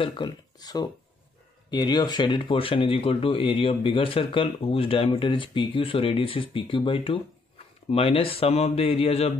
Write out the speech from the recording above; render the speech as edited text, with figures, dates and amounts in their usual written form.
Circle. So area of shaded portion is equal to area of bigger circle whose diameter is PQ, so radius is PQ by 2, minus sum of the areas of